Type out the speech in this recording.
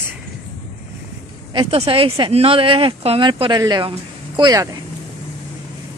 Esto se dice, no te dejes comer por el león. Cuídate.